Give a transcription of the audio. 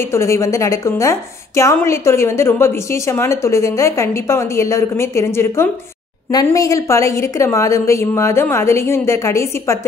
தொழுகை வந்து நடக்குங்க. கியாமுல்லைல் தொழுகை வந்து ரொம்ப விசேஷமான தொழுகைங்க. கண்டிப்பாக வந்து எல்லாருக்குமே தெரிஞ்சிருக்கும். நன்மைகள் பல இருக்கிற மாதங்க இம்மாதம். அதுலேயும் இந்த கடைசி 10